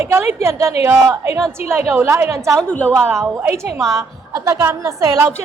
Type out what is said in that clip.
ကလေးပြန်တက်နေတော့အဲ့တော့ကြည့်လိုက်တော့လာအဲ့တော့ကျောင်းသူလောက်ရတာကိုအဲ့ချိန်မှာအသက်က20လောက်ဖြစ်။